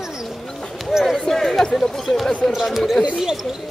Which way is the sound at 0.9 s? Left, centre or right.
Centre.